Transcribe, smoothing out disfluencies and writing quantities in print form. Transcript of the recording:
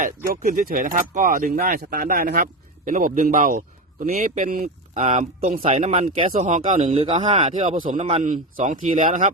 ยกขึ้นเฉยๆนะครับ ก็ดึงได้สตาร์ทได้นะครับ เป็นระบบดึงเบา ตัวนี้เป็น ตรงใส่น้ำมันแก๊สโซฮอล์91 หรือ 95 ที่เราผสมน้ำมัน 2 ทีแล้วนะครับ